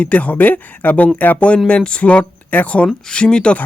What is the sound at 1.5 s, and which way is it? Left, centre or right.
Speech, centre.